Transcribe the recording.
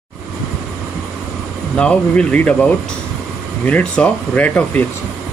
Now we will read about units of rate of reaction.